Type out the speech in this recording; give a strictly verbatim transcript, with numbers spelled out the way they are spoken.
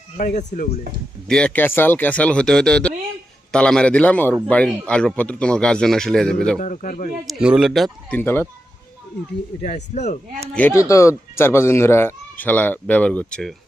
বাড়ি গেছিল বলে। দিয়ে ক্যাসাল ক্যাসাল হতে হতে হতে তালা মেরে দিলাম। ওর বাড়ির আসবাবপত্র তোমার গার্জেন এসে নিয়ে যাবে, যাও। কার কার বাড়ি? নুরুলের ডাত তিনতলা। এটি এটা আসলো। এটি তো চার পাঁচ দিন ধরে শালা ব্যবহার করছে।